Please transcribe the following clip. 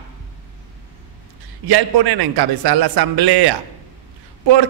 Y a él ponen a encabezar la asamblea. ¿Por